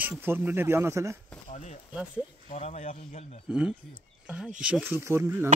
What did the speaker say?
İşin formülü ne bir anlat hele. Ali Nasıl? Barana yakın gelme. Hı? Aha işte. İşin formülü ne?